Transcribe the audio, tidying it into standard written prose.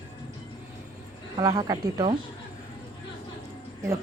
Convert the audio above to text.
அழகாக கட்டிட்டோம். இதை.